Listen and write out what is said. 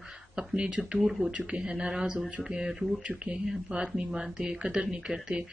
अपने जो दूर हो चुके हैं, नाराज़ हो चुके हैं, रूठ चुके हैं, बात नहीं मानते, कदर नहीं करते।